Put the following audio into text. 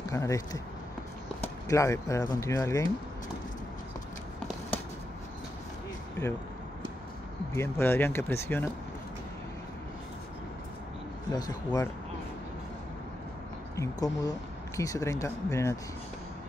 Ganar este. Clave para la continuidad del game. Pero bien por Adrián, que presiona. Lo hace jugar incómodo. 15-30 Benenati.